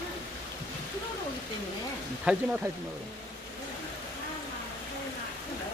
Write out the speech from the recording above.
키로로 오기 때문에. 달지 마, 달지 마. 그럼.